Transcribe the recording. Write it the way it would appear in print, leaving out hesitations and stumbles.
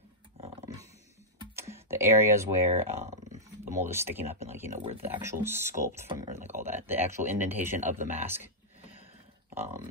The areas where the mold is sticking up and, like, you know, where the actual sculpt from, or, like, all that, the actual indentation of the mask.